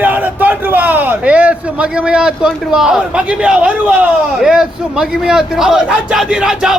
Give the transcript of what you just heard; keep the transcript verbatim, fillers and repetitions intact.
தோன்றுவார். இயேசு மகிமையா தோன்றுவார். அவர் மகிமையா வருவார். இயேசு மகிமையா திரும்ப அவர் ராஜாதி ராஜா.